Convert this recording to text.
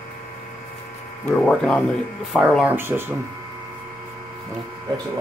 We were working on the fire alarm system. Exit.